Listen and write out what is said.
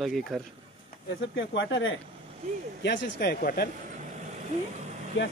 के घर। ये सब क्या क्वार्टर है? क्या चीज़ का है क्वार्टर? क्या?